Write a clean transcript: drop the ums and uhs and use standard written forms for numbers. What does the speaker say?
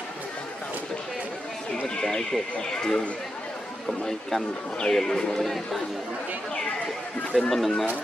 មិនតែពួកកាសយើងកុំឲ្យកាន់របស់ហើយលឿនមកវិញតែមុននឹងមក។